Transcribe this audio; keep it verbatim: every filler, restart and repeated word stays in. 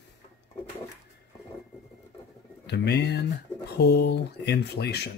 Demand pull inflation.